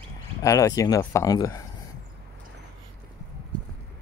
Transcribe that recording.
L 型的房子。